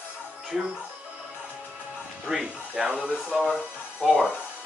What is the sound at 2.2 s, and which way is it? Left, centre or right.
Speech, centre.